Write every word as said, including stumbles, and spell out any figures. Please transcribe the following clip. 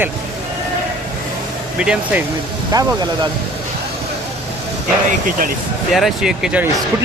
Medium size मध्ये काय भाव गेला दादा? तेरा एक्केचाळीस. तेराशे एक्केचाळीस. कुठले?